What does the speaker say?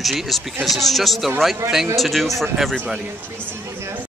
Is because it's just the right thing to do for everybody.